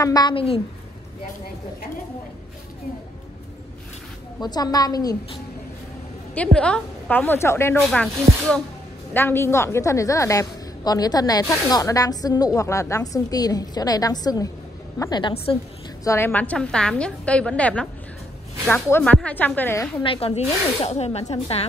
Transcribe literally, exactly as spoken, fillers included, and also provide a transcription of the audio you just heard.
Ba mươi nghìn. một trăm ba mươi nghìn. Tiếp nữa có một chậu đen đô vàng kim cương đang đi ngọn, cái thân này rất là đẹp. Còn cái thân này thắt ngọn nó đang sưng nụ hoặc là đang sưng kỳ này, chỗ này đang sưng này, mắt này đang sưng. Giò này em bán trăm tám mươi nhé, cây vẫn đẹp lắm. Giá cũ em bán hai trăm cây này, hôm nay còn duy nhất một chậu thôi em bán trăm tám mươi.